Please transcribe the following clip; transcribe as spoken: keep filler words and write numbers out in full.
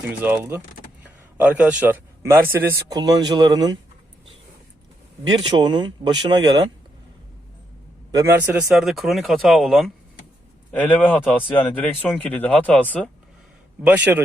Aldı. Arkadaşlar, Mercedes kullanıcılarının birçoğunun başına gelen ve Mercedes'lerde kronik hata olan E L V hatası, yani direksiyon kilidi hatası başarı.